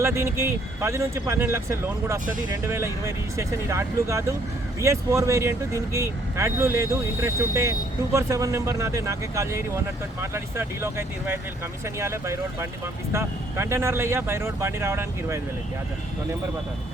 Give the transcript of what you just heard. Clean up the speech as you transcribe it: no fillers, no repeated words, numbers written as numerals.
దీనికి 10 నుంచి 12 లక్షల లోన్ కూడా వస్తుంది. 2020 రిజిస్ట్రేషన్. ఇది యాడ్ బ్లూ కాదు, BS4 variant. దీనికి యాడ్ బ్లూ లేదు. ఇంట్రెస్ట్ ఉంటే 247 నెంబర్ నాదే, నాకే కాల్ చేయరి, ఓనర్ తోటి మాట్లాడిస్తా. డీలోకి అయితే 25,000 కమిషన్ ఇవ్వాలి. బై రోడ్ బండి పంపిస్తా. కంటైనర్లు అయ్యా, బై రోడ్ బండి రావడానికి 25,000 అయితే. నెంబర్ బతా.